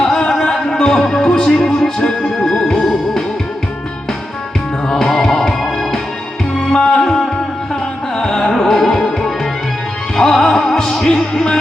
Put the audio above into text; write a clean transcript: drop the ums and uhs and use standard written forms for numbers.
사랑도 99.9 너 마음 하나로 당신만.